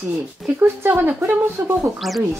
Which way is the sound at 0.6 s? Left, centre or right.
Right.